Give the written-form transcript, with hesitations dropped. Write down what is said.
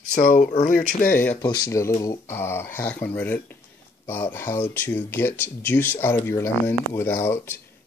So earlier today, I posted a little hack on Reddit about how to get juice out of your lemon without